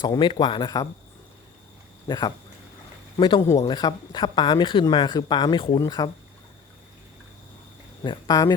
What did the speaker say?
2 เมตรกว่านะครับ ไม่ต้องห่วงเลยครับ ถ้าปลาไม่ขึ้นมาคือปลาไม่คุ้นครับ เนี่ยปลาไม่